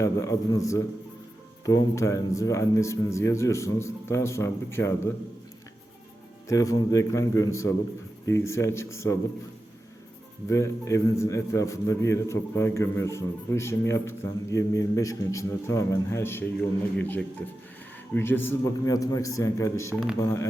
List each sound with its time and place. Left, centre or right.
0.0 s a man's voice: centre
6.5 s a man's voice: centre
10.5 s a man's voice: centre